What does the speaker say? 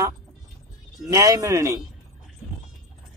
न्याय मिळणे.